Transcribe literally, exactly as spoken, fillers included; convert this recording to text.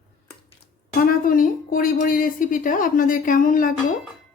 সনাতনী কড়ি বড়ি রেসিপিটা আপনাদের কেমন লাগলো?